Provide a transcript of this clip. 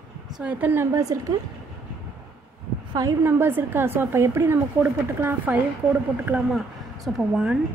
So எத்தனை numbers இருக்குது? 5 numbers இருக்கா? ஸோ அப்போ எப்படி நம்ம கோடு போட்டுக்கலாம்? 5 கோடு போட்டுக்கலாமா? ஸோ அப்போ 1.